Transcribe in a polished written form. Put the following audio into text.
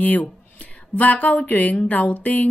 Nhiều. Và câu chuyện đầu tiên.